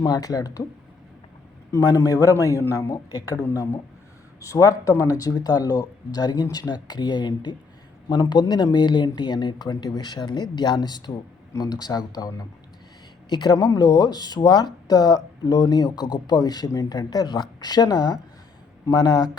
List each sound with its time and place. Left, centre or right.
0.0 s speech: left
1.7 s speech: left
3.1 s speech: left
13.3 s speech: left
16.6 s speech: left